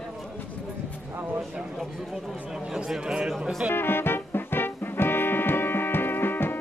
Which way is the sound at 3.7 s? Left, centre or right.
Left.